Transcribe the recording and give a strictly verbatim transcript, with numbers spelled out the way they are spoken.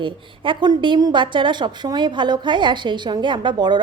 এখন ডিম বাচ্চারা সবসময় ভালো খায়, আর সেই সঙ্গে আমরা বড়রা।